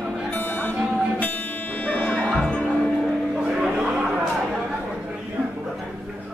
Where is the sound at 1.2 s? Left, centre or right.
Left.